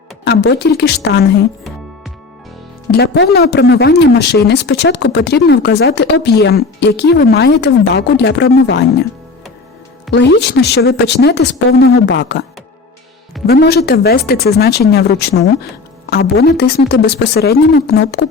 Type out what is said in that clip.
або тільки штанги. Для повного промивання машини спочатку потрібно вказати об'єм, який ви маєте в баку для промивання. Логічно, що ви почнете з повного бака. Ви можете ввести це значення вручну або натиснути безпосередньо на кнопку.